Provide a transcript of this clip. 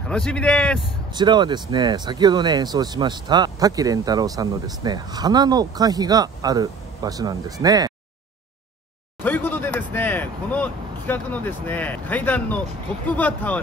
楽しみです。こちらはですね、先ほどね演奏しました滝廉太郎さんのですね、花の歌碑がある場所なんですね。ということでですね、この企画のですね、階段のトップバッターは